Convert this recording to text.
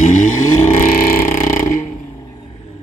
(no speech)